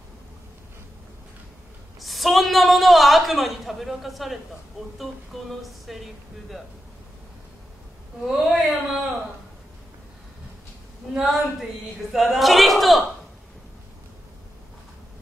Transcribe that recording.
そんなものは悪魔にたぶらかされた男のセリフだ。大山、なんて言い草だ。キリヒト。